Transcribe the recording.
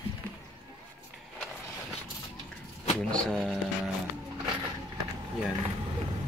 Dun sa yan.